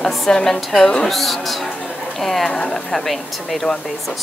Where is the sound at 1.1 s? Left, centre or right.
Centre.